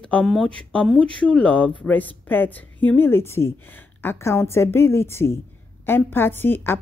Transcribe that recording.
On mutual love, respect, humility, accountability, empathy.